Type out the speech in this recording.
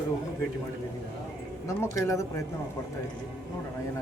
ಭೇಟಿ ಮಾಡಿದ್ದೀವಿ. ನಮ್ಮ ಕೈಲಾದ ಪ್ರಯತ್ನ ನಾವು ಪಡ್ತಾ ಇದ್ದೀವಿ. ನೋಡೋಣ ಏನಾಗುತ್ತೆ.